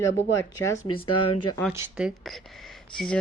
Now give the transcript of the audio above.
Labubu açacağız. Biz daha önce açtık. Size